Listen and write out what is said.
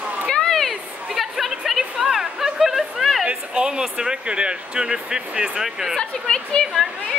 Guys, we got 224. How cool is this? It's almost the record here. 250 is the record. We're such a great team, aren't we?